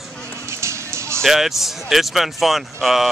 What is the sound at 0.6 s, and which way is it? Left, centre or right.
Music, right.